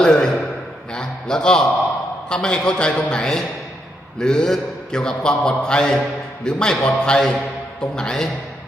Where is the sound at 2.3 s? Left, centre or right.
Centre.